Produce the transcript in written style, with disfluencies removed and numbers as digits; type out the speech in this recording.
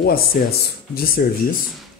O acesso de serviço.